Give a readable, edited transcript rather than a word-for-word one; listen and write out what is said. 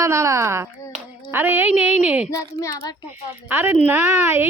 দাঁড়া, আরে এই নে, এই নে। না, তুমি আবার ঠকাবে। আরে না, এই।